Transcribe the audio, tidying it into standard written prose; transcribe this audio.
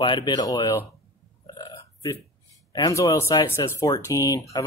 Quite a bit of oil. Amsoil site says 14. I've